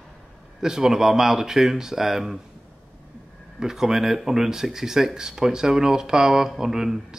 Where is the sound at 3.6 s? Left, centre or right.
Centre.